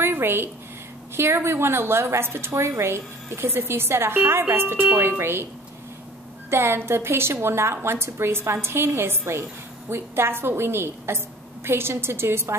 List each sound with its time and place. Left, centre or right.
0.0 s a sound: right
1.1 s a woman's voice: right
6.5 s a woman's voice: right